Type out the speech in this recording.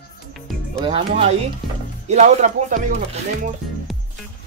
Lo dejamos ahí. Y la otra punta, amigos, lo ponemos.